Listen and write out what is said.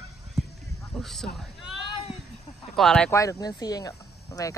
Ôi giời. Cái quả này quay được nguyên si anh ạ. Về.